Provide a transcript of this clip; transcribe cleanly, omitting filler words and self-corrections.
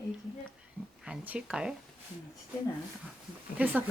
안 칠걸? 치지는 않을 것 같은데. 됐어.